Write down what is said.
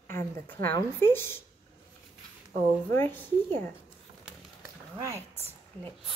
And the clownfish over here. Right, let's